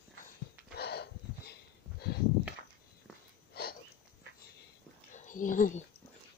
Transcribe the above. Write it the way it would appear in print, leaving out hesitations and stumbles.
Ayan.